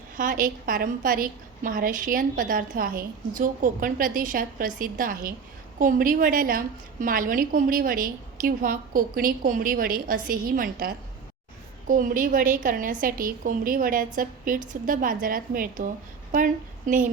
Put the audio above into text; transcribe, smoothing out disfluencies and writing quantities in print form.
हा एक पारंपरिक महाराष्ट्रीयन पदार्थ आहे, जो कोकण प्रदेशात प्रसिद्ध आहे. कोंबडी वड्याला मालवणी कोंबडी वडे किंवा कोकणी कोंबडी वडे असेही म्हणतात. कोंबडी वडे करण्यासाठी कोंबडी वड्याचं पीठसुद्धा बाजारात मिळतो, पण नेहमी.